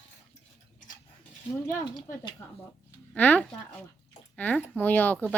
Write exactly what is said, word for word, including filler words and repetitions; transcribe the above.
มึงย่างกูไปแต่ขะบอก เอ้า จะเอา อ่ะหมูยอคือ